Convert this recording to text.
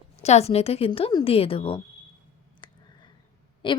চাশনিতে কিন্তু দিয়ে দেবো।